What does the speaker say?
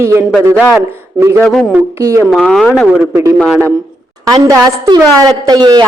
என்பதுதான் மிகவும் முக்கியமான ஒரு பிடிமானம். அந்த அஸ்திவாரத்தையே